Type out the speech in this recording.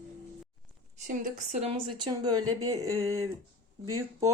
Şimdi kısırımız için böyle bir büyük boy.